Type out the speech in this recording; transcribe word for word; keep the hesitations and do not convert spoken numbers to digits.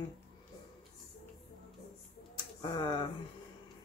Uh,